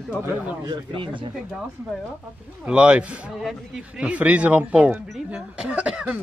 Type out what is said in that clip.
Live. Een freeze van Pol.